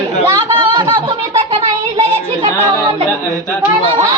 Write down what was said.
लागा वागा तुम्ही तर का नाही लयच हे करता म्हणलं.